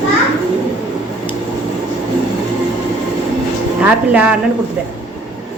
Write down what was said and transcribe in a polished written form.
Apple அண்ணன் கொடுத்துட்டேன்.